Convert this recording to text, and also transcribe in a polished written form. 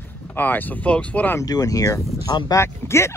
All right, so folks, what I'm doing here, I'm back. Get